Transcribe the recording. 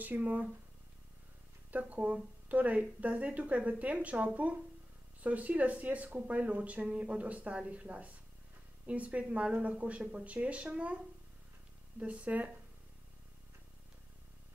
Ločimo tako. Torej, da zdaj tukaj v tem čopu so vsi lasje skupaj ločeni od ostalih las. In spet malo lahko še počešemo, da se.